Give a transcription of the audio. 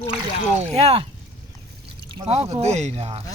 দেই না।